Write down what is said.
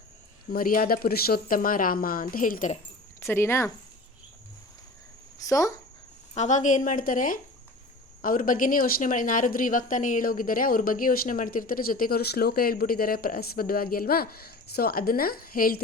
ಮರ್ಯಾದ ಪುರುಷೋತ್ತಮ ರಾಮ ಅಂತ ಹೇಳ್ತಾರೆ, ಸರಿನಾ? ಸೊ ಆವಾಗ ಏನು ಮಾಡ್ತಾರೆ? ಅವ್ರ ಬಗ್ಗೆನೇ ಯೋಚನೆ ಮಾಡಿ, ನಾರದರು ಇವಾಗ ತಾನೇ ಹೇಳೋಗಿದ್ದಾರೆ, ಅವ್ರ ಬಗ್ಗೆ ಯೋಚನೆ ಮಾಡ್ತಿರ್ತಾರೆ. ಜೊತೆಗೆ ಅವರು ಶ್ಲೋಕ ಹೇಳ್ಬಿಟ್ಟಿದ್ದಾರೆ ಪ್ರಸ್ಪದವಾಗಿ ಅಲ್ವಾ? ಸೊ ಅದನ್ನು ಹೇಳ್ತಿರ್ತಾರೆ.